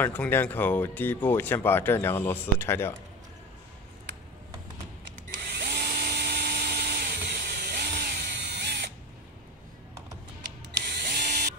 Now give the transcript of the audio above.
换充电口，第一步先把这两个螺丝拆掉。